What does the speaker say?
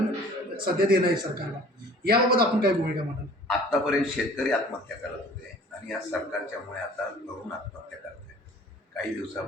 सध्या देणं आहे सरकारला, याबाबत आपण काय भूमिका मांडाल? आत्तापर्यंत शेतकरी आत्महत्या करत होते आणि या सरकारच्यामुळे आता तरुण आत्महत्या करत आहेत. काही दिवसा.